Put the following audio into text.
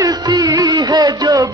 सी है जो।